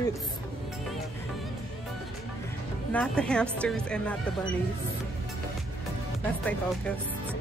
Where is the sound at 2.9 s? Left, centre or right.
Centre.